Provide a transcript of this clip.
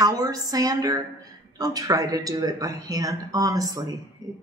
Power sander. Don't try to do it by hand, honestly.